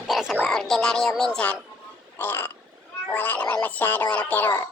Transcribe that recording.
Pero sa mga ordinaryo minsan, kaya wala naman masyado ano, pero.